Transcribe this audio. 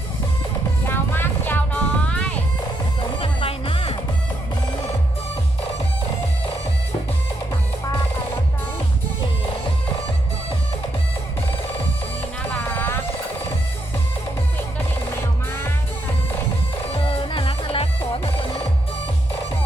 ยาวมากยาวน้อย ผสมกันไปนะ หลังป้าไปแล้วจ้า เก๋ นี่น่ารักฟุ้งฟิงกระดิ่งแมวมากตาดูดิ เออ น่ารักน่ารักขอเธอตัวนี้